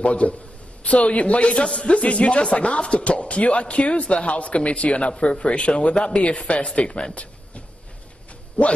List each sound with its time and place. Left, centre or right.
0.0 s speech: left
6.2 s speech: left